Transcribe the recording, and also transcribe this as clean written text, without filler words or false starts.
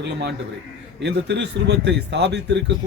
ஆண்டவரே, இந்த திருச்சுரூபத்தை ஸ்தாபித்திருக்க.